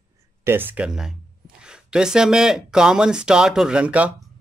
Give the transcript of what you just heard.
Test करना है। तो इससे हमें कॉमन स्टार्ट और रन का।